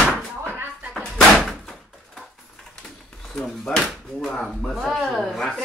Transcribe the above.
La ora asta chiar. Să-mi bag pula mă-sa și